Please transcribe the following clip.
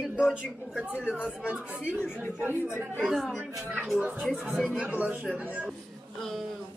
Доченьку хотели назвать Ксенюшкой, помните, в песне? Вот, в честь Ксении Блаженной.